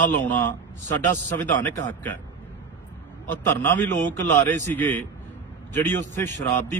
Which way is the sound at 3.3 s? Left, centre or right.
Centre.